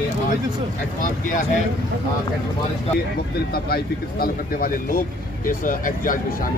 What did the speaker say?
आज एहतमाम किया है कैंडल मार्च का। मुख्तलिफ तबक़ाई फ़िक्र से ताल्लुक़ रखने वाले लोग इस एहतजाज में शामिल।